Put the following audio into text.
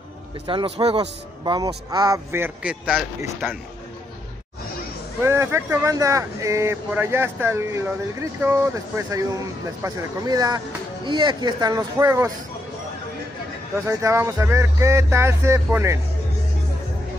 Están los juegos, vamos a ver qué tal están. Bueno, en efecto, banda, por allá está lo del grito, después hay un espacio de comida y aquí están los juegos. Entonces ahorita vamos a ver qué tal se ponen.